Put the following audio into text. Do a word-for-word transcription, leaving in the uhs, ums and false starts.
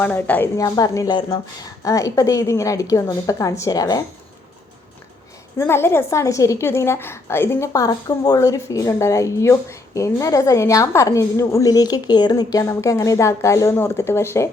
ആണ് കേട്ടോ ഇത്. ഞാൻ പറഞ്ഞില്ലായിരുന്നോ? ഇപ്പം ദേ ഇതിങ്ങനെ അടിക്കുമെന്ന് തോന്നുന്നു. ഇപ്പം കാണിച്ചു തരാവേ. ഇത് നല്ല രസമാണ് ശരിക്കും. ഇതിങ്ങനെ ഇതിങ്ങനെ പറക്കുമ്പോൾ ഉള്ളൊരു ഫീൽ ഉണ്ടല്ലോ, അയ്യോ എന്നാ രസമാണ്. ഞാൻ പറഞ്ഞു ഇതിന്റെ ഉള്ളിലേക്ക് കയറി നിൽക്കാം, നമുക്ക് അങ്ങനെ ഇതാക്കാമല്ലോ എന്ന് ഓർത്തിട്ട്. പക്ഷേ.